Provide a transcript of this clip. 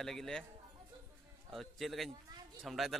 ᱞᱟᱹᱜᱤᱫ ᱞᱮ᱾ ᱟᱫᱚ ᱪᱮᱫ ᱞᱮᱠᱟᱧ ᱪᱷᱟᱢᱰᱟᱭ ᱫᱟ᱾